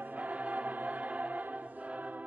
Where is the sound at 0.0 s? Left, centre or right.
Right.